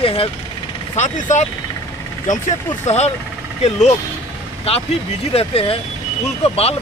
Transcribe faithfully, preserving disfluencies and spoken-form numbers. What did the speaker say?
हैं। साथ ही साथ जमशेदपुर शहर के लोग काफ़ी बिजी रहते हैं, उनको बाल।